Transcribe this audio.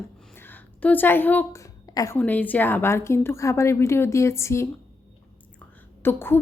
তো যাই হোক, এখন এই যে আবার কিন্তু খাবারের ভিডিও দিয়েছি। তো খুব।